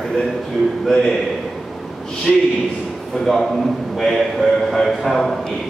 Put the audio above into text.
It to there. She's forgotten where her hotel is.